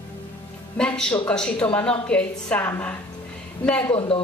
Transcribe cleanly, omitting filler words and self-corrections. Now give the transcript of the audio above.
Megsokasítom a napjaid számát. Ne gondolj.